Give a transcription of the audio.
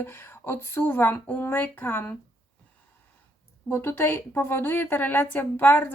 odsuwam, umykam, bo tutaj powoduje ta relacja bardzo